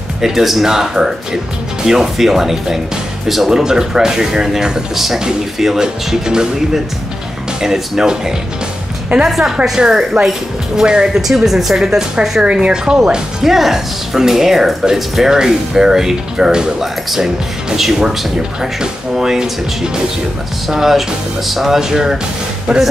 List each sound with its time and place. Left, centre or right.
0.2 s speech: centre
9.1 s a woman's voice: right
9.8 s speech: centre
11.1 s speech: centre